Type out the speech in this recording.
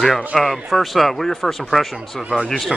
First, what are your first impressions of Houston?